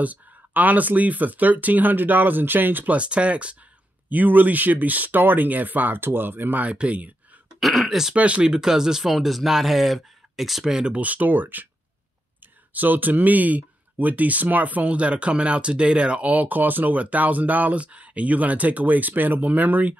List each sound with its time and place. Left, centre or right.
0.0 s speech: right
3.0 s speech: right
4.1 s speech: right
6.6 s speech: right
7.6 s speech: centre
8.1 s speech: right
8.5 s speech: centre
11.0 s speech: right
12.7 s speech: right